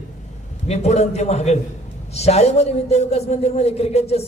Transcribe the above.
मी पुढं ते मागं. शाळेमध्ये विद्या विकास मंदिरमध्ये क्रिकेटचे.